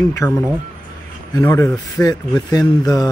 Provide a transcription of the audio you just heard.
Terminal in order to fit within the